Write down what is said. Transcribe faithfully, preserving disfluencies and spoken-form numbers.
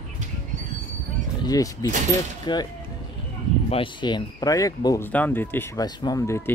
Здесь беседка, бассейн. Проект был сдан в две тысячи восьмом — две тысячи.